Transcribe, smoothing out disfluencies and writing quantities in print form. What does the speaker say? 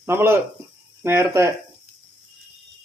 നമ്മൾ നേരത്തെ